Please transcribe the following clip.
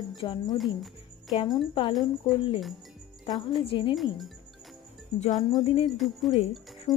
জন্মদিন কেমন পালন করলেন তাহলে জেনে নিন। জন্মদিনের দুপুরে।